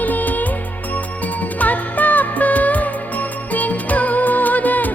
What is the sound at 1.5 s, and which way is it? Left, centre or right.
Music, left.